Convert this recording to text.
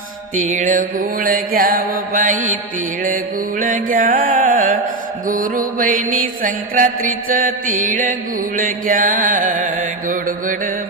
तिळ गुळ घ्याव बाई, तिळ गुळ घ्या, गुरु बहिणी संक्रांतीचं तिळ गुळ घ्या. गोड गोड.